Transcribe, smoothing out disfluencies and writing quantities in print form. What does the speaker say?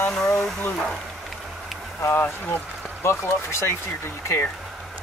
Road Loop. You want to buckle up for safety or do you care?